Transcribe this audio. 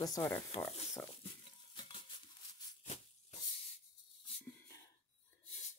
Disorder 4. So.